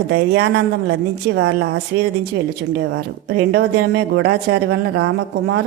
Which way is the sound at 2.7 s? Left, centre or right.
Right.